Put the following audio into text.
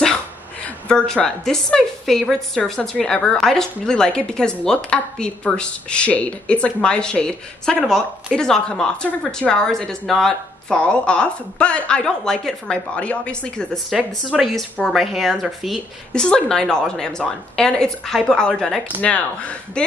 So, Vertra. This is my favorite surf sunscreen ever. I just really like it because look at the first shade. It's like my shade. Second of all, it does not come off. Surfing for 2 hours, it does not fall off, but I don't like it for my body, obviously, because it's a stick. This is what I use for my hands or feet. This is like $9 on Amazon, and it's hypoallergenic. Now,